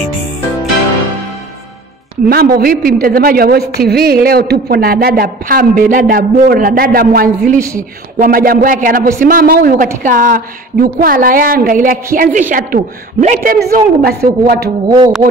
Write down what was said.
Mambo vipi mtazamaji wa Boss TV? Leo tupo na dada pambe, dada bora, dada mwanzilishi wa majambo yake. Anaposimama huyu katika jukwaa la Yanga ile akianzisha tu mlete mzungu, basi huku watu wo.